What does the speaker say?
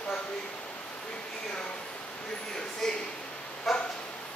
Puppy, Ricky, Sadie. Up.